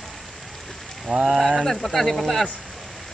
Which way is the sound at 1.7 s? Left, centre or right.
Centre.